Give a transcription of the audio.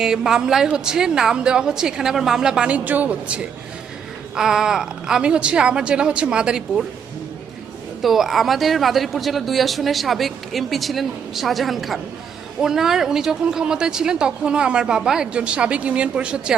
মামলায় হচ্ছে নাম দেওয়া হচ্ছে, এখানে আবার মামলা বাণিজ্যও হচ্ছে। আমি হচ্ছে, আমার জেলা হচ্ছে মাদারীপুর। তো আমাদের মাদারীপুর জেলার 2 আসনের সাবেক এমপি ছিলেন শাহজাহান খান। উনি যখন ক্ষমতায় ছিলেন তখনও আমার বাবা একজন সাবেক ইউনিয়ন পরিষদ।